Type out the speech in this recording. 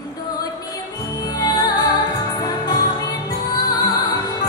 ដូចនាវាសាតាមាន។